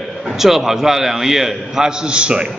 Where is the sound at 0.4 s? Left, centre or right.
Centre.